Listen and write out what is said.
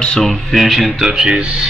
Some finishing touches.